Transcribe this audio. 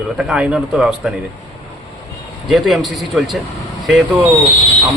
তাকে আইনত ব্যবস্থা নেবে। যেহেতু এমসিসি চলছে, সেহেতু।